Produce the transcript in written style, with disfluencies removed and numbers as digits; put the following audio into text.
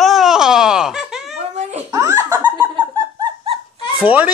Oh! More money. 40?